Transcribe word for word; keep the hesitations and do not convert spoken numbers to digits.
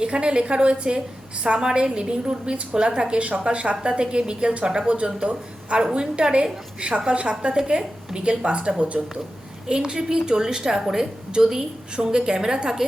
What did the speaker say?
এখানে লেখা রয়েছে সামারে living root bridge খোলা থাকে সকাল সাতটা থেকে বিকেল ছটা পর্যন্ত, আর উইন্টারে সকাল সাতটা থেকে বিকেল পাঁচটা পর্যন্ত। এন্ট্রি ফি চল্লিশ টাকা করে, যদি সঙ্গে ক্যামেরা থাকে।